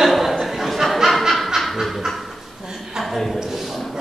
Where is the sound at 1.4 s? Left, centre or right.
Centre.